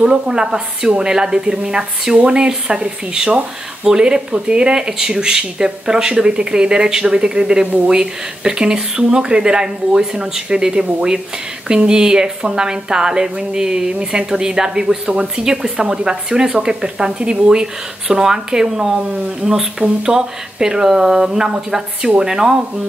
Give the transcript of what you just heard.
Solo con la passione, la determinazione, il sacrificio, volere e potere, e ci riuscite, però ci dovete credere, ci dovete credere voi, perché nessuno crederà in voi se non ci credete voi, quindi è fondamentale. Quindi mi sento di darvi questo consiglio e questa motivazione. So che per tanti di voi sono anche uno spunto per una motivazione, no?